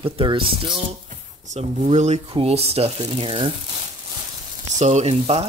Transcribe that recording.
But there is still some really cool stuff in here. So in